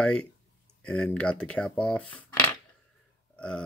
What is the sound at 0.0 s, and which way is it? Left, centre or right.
Speech, centre.